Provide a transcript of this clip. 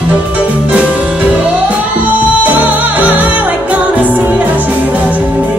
Oh, we're gonna see a Shiva.